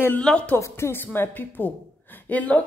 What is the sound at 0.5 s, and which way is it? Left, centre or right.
A woman's voice, left.